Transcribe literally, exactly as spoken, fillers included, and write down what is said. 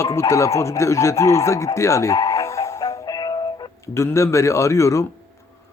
Bu telefon bir de ücreti olsa gitti yani. Dünden beri arıyorum.